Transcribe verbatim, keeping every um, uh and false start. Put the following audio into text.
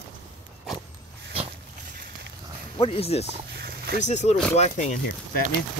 What is this? What is this little black thing in here? Batman?